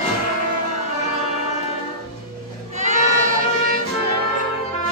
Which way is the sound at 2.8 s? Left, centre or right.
Right.